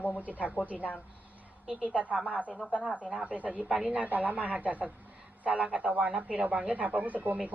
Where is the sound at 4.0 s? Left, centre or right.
Right.